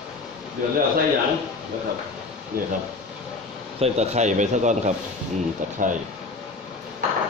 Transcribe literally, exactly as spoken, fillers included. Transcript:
เดือดแล้วใส่หยังนะครับนี่ครับ ใส่ตะไคร้ไปซะก่อนครับอืมตะไคร้